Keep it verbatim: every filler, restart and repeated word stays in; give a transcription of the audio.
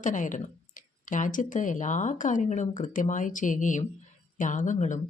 ഭക്തനായിരുന്നു. രാജ്യത്ത് എല്ലാ കാര്യങ്ങളും കൃത്യമായി ചെയ്യുകയും യാഗങ്ങളും.